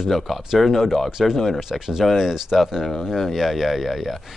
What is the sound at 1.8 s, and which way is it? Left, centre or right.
Speech, centre.